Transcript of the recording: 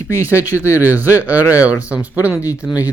54 з реверсом, з принудительної.